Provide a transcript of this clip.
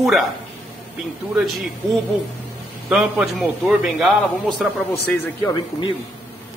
Pintura de cubo, tampa de motor, bengala. Vou mostrar pra vocês aqui, ó, vem comigo.